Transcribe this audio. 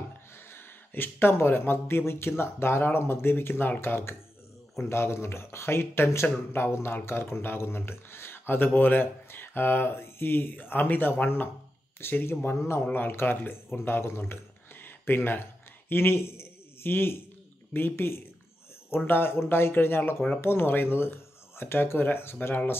ഇഷ്ടം പോലെ ധാരാളം മദ്യപിക്കുന്ന ആൾക്കാർക്ക് ഉണ്ടാകുന്നുണ്ട്. ഹൈ ടെൻഷൻ ഉണ്ടാകുന്ന ആൾക്കാർക്കുണ്ടാകുന്നുണ്ട്. അതുപോലെ ഈ അമിത വണ്ണം, ശരിക്കും വണ്ണമുള്ള ആൾക്കാരിൽ ഉണ്ടാകുന്നുണ്ട്. പിന്നെ ഇനി ഈ BP ഉണ്ടായിക്കഴിഞ്ഞാലുള്ള കുഴപ്പമെന്ന് പറയുന്നത് അറ്റാക്ക് വരെ വരാനുള്ള.